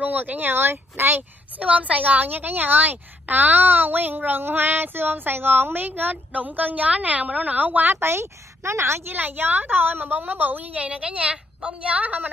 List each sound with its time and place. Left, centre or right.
0.0 s speech: right
1.6 s a woman's voice: right
8.0 s a woman's voice: right
9.1 s a woman's voice: right